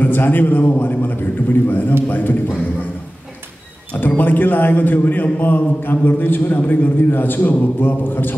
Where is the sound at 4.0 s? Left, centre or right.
Left.